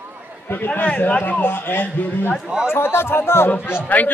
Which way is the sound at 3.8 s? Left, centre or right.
Left.